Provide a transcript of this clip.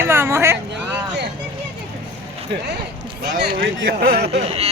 મામો હે.